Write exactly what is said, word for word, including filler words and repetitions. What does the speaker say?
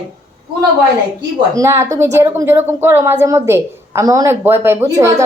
কোনো ভয় নাই, কি ভয়? না, তুমি যেরকম যেরকম করো মাঝে মধ্যে আমরা অনেক ভয় পাই, বুঝছো? এই।